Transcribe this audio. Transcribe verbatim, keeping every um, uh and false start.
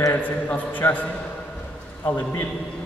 Від нас у часі, але біль.